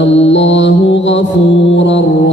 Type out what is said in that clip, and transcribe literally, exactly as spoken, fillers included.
الله غفورا.